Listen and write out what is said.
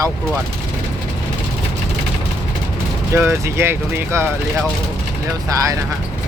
ากรวด เจอสี่แยกตรงนี้ก็เลี้ยวซ้ายนะฮะ